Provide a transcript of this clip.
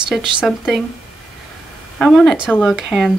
Stitch something, I want it to look hand